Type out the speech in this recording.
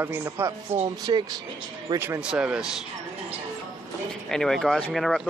Arriving into platform 6, Richmond service. Anyway guys, I'm going to wrap the